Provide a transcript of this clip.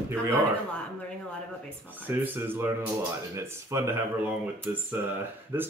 Here we are. I'm learning a lot about baseball cards. Seuss is learning a lot, and it's fun to have her along with this. This